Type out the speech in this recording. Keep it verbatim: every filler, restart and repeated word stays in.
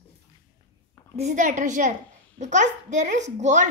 This is the treasure because there is gold.